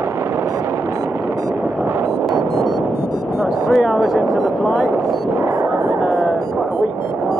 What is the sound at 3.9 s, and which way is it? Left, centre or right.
Speech, centre.